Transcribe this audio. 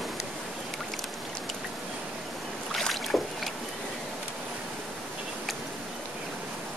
(no speech)